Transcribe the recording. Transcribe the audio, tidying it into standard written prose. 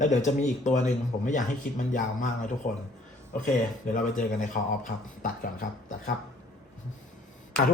แล้วเดี๋ยวจะมีอีกตัวหนึ่งผมไม่อยากให้คลิปมันยาวมากนะทุกคน โอเค เดี๋ยวเราไปเจอกันใน Call Off ครับ ตัดก่อนครับ ตัดครับ